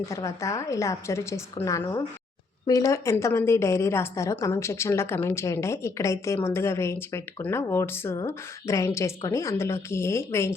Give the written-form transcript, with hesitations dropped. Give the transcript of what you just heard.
తర్వాత ఇలా అబ్జర్వ్ చేసుకున్నాను. మీలో ఎంతమంది డైరీ రాస్తారో కమెంట్ సెక్షన్లో కమెంట్ చేయండి. ఇక్కడైతే ముందుగా వేయించి పెట్టుకున్న ఓట్స్ గ్రైండ్ చేసుకొని అందులోకి వేయించి.